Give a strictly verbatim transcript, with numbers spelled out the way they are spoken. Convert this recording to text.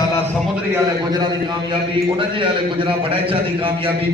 समुद्री वाले गुजरा दी कामयाबी, उनजे वाले गुजरा बड़ेचा दी कामयाबी।